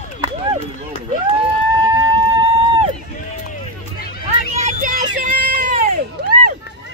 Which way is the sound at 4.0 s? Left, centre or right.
Left.